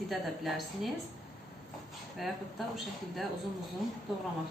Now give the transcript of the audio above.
Didə də bilərsiniz və yaxud da bu şəkildə uzun-uzun doğramaq.